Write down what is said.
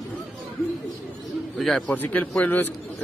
Oiga, de por sí que el pueblo es